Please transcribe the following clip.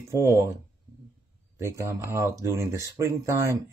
Before they come out during the springtime.